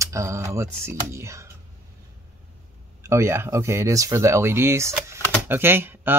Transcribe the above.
Let's see. Oh yeah, okay, it is for the LEDs. Okay.